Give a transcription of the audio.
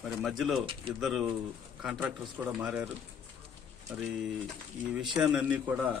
మరి మధ్యలో ఇద్దరు కాంట్రాక్టర్స్ కూడా మారారు. మరి ఈ విషయాన్ని అన్నీ కూడా.